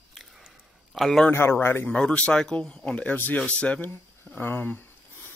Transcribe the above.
I learned how to ride a motorcycle on the FZ07.